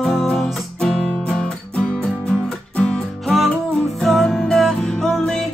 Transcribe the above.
Oh, thunder only.